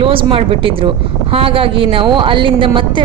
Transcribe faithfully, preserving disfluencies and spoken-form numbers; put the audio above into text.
Close ಮಾಡಿಬಿಟ್ಟಿದ್ರು. ಹಾಗಾಗಿ ನಾವು ಅಲ್ಲಿಂದ ಮತ್ತೆ.